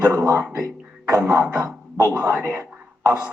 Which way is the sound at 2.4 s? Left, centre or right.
Right.